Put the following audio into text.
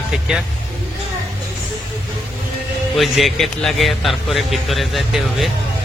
থেকে ওই জ্যাকেট লাগে তারপরে ভিতরে যেতে হবে।